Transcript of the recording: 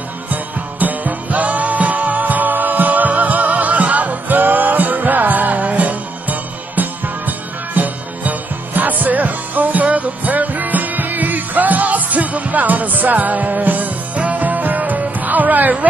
Lord, I would love to ride. I said over the prairie, cross to the mountainside. All right.